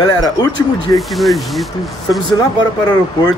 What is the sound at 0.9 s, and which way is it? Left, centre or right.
Speech, centre.